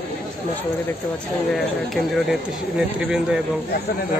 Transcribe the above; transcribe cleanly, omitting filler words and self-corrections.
আপনারা সবাইকে দেখতে পাচ্ছেন যে কেন্দ্রীয় নেতৃবৃন্দ এবং।